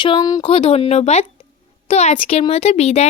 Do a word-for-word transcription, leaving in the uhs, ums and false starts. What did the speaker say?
অসংখ্য ধন্যবাদ। তো আজকের মতো বিদায়।